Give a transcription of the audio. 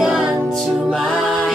Gun to my